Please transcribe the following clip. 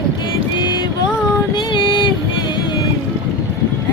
জীবনে।